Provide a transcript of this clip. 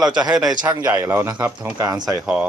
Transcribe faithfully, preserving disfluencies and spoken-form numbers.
เราจะให้ในช่างใหญ่เรานะครับทำการใส่หอ